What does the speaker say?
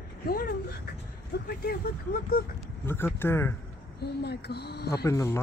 You want to look? Look right there. Look, look, look. Look up there. Oh my God. Up in the